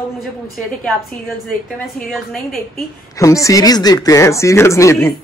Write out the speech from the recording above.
लोग मुझे पूछ रहे थे कि आप सीरियल्स देखते हो, मैं सीरियल्स नहीं देखती। हम सीरीज देखते हैं, सीरियल्स नहीं देखते।